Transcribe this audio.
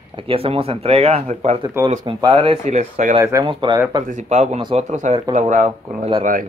Aquí hacemos entrega de parte de todos los compadres y les agradecemos por haber participado con nosotros, haber colaborado con lo de la radio.